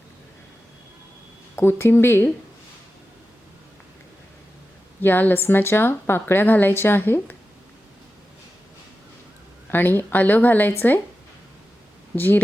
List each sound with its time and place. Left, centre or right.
1.5 s speech: left
5.0 s a woman's voice: left
9.7 s a woman's voice: left
12.1 s speech: left